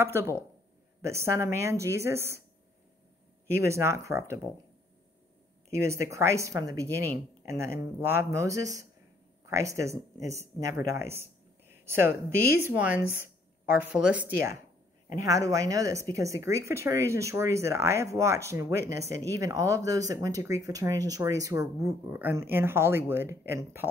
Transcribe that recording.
Corruptible. But Son of Man, Jesus, he was not corruptible. He was the Christ from the beginning. And in the law of Moses, Christ never dies. So these ones are Philistia. And how do I know this? Because the Greek fraternities and sororities that I have watched and witnessed, and even all of those that went to Greek fraternities and sororities who are in Hollywood and